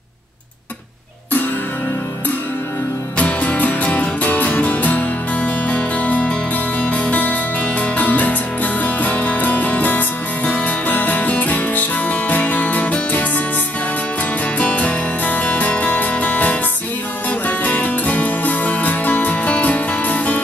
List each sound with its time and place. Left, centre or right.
3.2 s music: left
14.6 s music: left